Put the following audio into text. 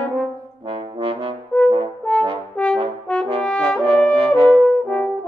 (no speech)